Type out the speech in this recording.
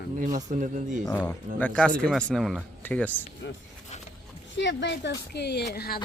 এই মাছ তো নিতে দিয়ে। ও না, কাজকে মাছ নেবো না, ঠিক আছে। সে ভাই তো আজকে হাত।